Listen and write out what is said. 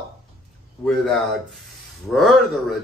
Without further